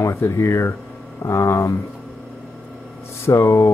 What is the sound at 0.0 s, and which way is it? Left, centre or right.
Speech, left.